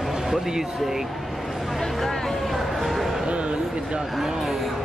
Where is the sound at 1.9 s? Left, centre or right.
Centre.